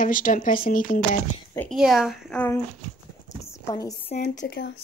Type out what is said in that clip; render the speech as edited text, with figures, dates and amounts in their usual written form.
Savage, don't press anything bad. But yeah, Bunny Santa.